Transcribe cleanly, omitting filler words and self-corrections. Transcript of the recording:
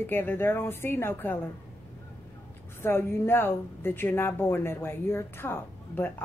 Together, they don't see no color. So you know that you're not born that way. You're taught. But